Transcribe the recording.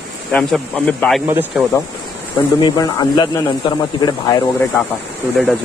ते आमच्या आम्ही बॅगमध्येच ठेवतो, पण तुम्ही पण आणलात ना नंतर मग तिकडे बाहेर वगैरे टाका तिकडे.